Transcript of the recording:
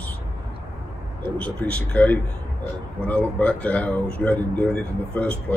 It was a piece of cake. When I look back to how I was dreading doing it in the first place.